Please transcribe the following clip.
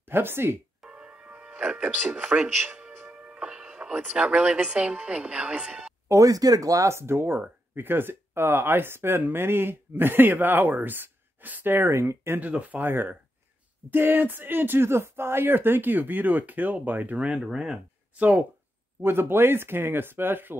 Pepsi. Got a Pepsi in the fridge. Oh, it's not really the same thing now, is it? Always get a glass door because I spend many, many of hours staring into the fire. Dance into the fire. Thank you, View to a Kill by Duran Duran. So with the Blaze King especially,